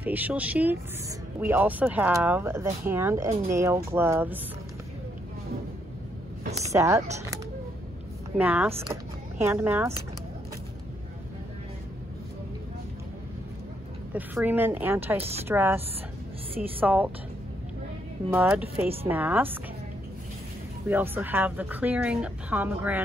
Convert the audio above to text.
Facial sheets. We also have the hand and nail gloves set, mask, hand mask. The Freeman Anti-Stress Sea Salt Mud Face Mask. We also have the Clearing Pomegranate.